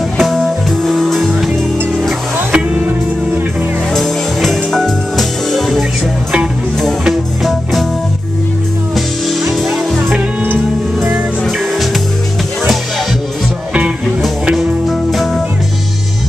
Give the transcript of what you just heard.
Goes on.